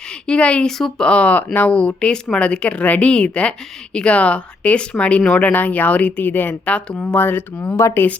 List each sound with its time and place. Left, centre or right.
0.3 s speech: centre
0.8 s speech: centre
1.0 s speech: left
7.2 s speech: left